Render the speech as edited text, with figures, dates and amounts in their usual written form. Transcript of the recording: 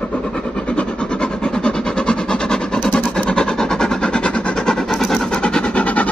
(no speech)